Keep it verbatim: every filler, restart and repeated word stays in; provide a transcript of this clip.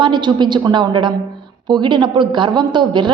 చూపించకుండా ఉండడం, పొగిడినప్పుడు గర్వంతో విర్ర.